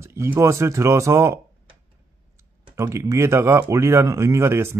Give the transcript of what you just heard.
이것을 들어서 여기 위에다가 올리라는 의미가 되겠습니다.